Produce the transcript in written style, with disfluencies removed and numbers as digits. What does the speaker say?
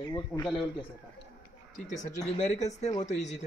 वो उनका लेवल कैसा था? ठीक थे सर, जो न्यूमेरिकल्स थे वो तो इजी थे।